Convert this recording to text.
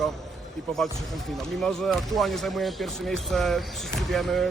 i powalczyć o ten finał. Mimo że aktualnie zajmujemy pierwsze miejsce, wszyscy wiemy,